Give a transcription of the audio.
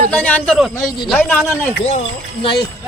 नाही, अंतर होत नाही ना, नाही नाही.